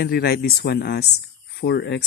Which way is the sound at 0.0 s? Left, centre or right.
Left.